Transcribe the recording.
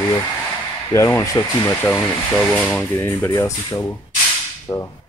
Yeah, I don't want to show too much. I don't want to get in trouble. I don't want to get anybody else in trouble. So.